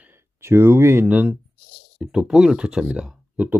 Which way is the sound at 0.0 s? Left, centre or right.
Right.